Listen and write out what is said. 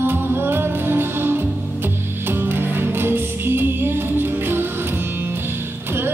Whiskey and